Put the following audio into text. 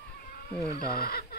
Dal.